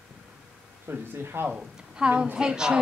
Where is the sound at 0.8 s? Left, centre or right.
Right.